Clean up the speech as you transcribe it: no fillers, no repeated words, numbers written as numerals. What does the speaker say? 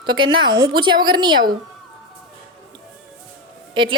તો કે ના, હું પૂછ્યા વગર નહીં આવું. એટલે.